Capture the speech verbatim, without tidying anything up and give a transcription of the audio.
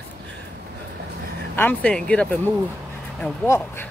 I'm saying get up and move and walk.